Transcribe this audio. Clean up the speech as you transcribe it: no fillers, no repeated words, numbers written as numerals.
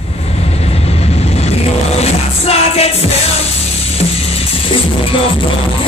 Nur ein Herzschlag entfernt. Ich guck noch.